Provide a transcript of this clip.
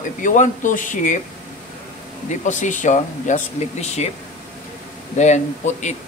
If you want to shift the position, just click the shift, then put it.